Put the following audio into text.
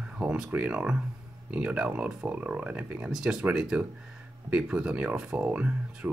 home screen or in your download folder or anything, and it's just ready to be put on your phone through